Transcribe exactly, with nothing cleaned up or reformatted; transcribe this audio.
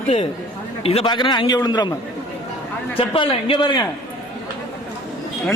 இதை பாக்குறேன், அங்கே விழுந்துடாம. செப்பல் இங்க பாருங்க.